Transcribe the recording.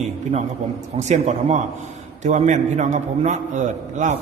พี่น้องครับผมของเซียนกทม ถือว่าแม่นพี่น้องครับผมเนาะเออเล่า